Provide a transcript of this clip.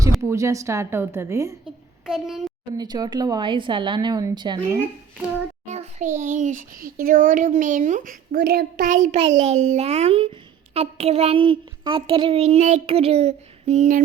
పూజ start అవుతుంది. కొన్ని చోట్ల వాయిస్ అలానే ఉంచాను. ఫ్రెండ్స్, ఈరోజు మేము గుర్రపాలపల్లి వెళ్ళాం. అక్కడ వినాయకుడు.